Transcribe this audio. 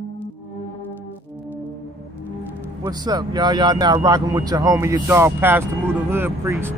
What's up, y'all? Y'all now rocking with your homie, your dog, Pastor Moo the Hood Priest.